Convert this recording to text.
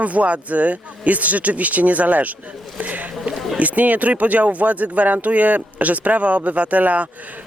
Władzy jest rzeczywiście niezależny. Istnienie trójpodziału władzy gwarantuje, że sprawa obywatela